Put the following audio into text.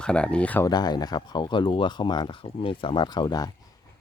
ขนาดนี้เข้าได้นะครับ เขาก็รู้ว่าเข้ามาแล้วเขาไม่สามารถเข้าได้